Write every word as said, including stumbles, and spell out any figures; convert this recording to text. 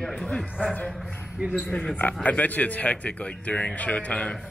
You just think it's I, I bet you it's hectic, like during showtime.